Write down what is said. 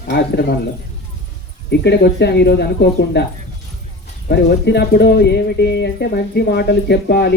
ఆశ్రమంలో. ఇక్కడికి వచ్చాము ఈరోజు అనుకోకుండా. మరి వచ్చినప్పుడు ఏమిటి అంటే మంచి మాటలు చెప్పాలి.